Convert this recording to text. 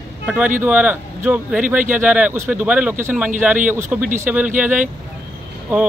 पटवारी द्वारा जो वेरीफाई किया जा रहा है उस पर दोबारा लोकेशन मांगी जा रही है, उसको भी डिसेबल किया जाए। और।